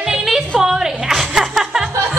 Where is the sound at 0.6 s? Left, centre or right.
Centre.